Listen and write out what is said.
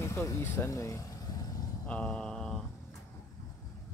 Ito is ano eh,